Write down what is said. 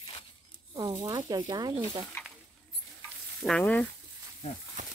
Ồ, quá trời trái luôn trời. Nặng á.